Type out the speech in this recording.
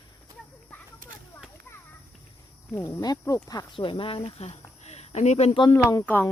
โหแม่ปลูกผักสวยมากนะคะ อันนี้เป็นต้นลองกอง